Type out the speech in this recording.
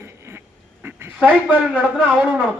Strike ballot நடத்தினா அவனும் நடத்துவான்.